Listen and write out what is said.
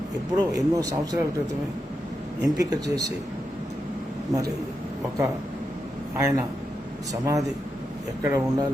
ఎప్పుడో ఎన్నో సంవత్సరాల క్రితమే ఎంపిక చేసి మరి ఒక ఆయన సమాధి ఎక్కడ ఉండాలి.